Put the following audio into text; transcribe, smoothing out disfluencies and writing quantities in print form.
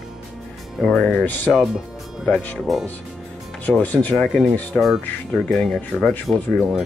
And we're going to sub vegetables. So since they're not getting starch, they're getting extra vegetables. We don't want to